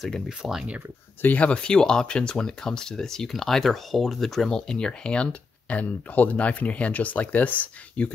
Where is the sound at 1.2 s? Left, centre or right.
Centre.